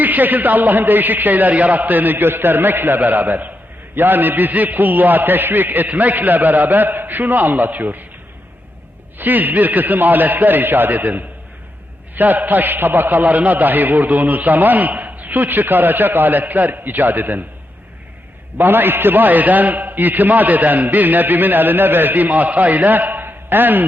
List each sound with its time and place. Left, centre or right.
0.0 s a man's voice: right
9.1 s a man's voice: right
18.5 s a man's voice: right